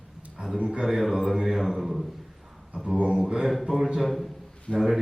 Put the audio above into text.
അത് നിങ്ങൾക്കറിയാലോ അതങ്ങനെയാണെന്നുള്ളത്. അപ്പോൾ മമ്മൂക്ക എപ്പോൾ വിളിച്ചാലും ഞാൻ റെഡി.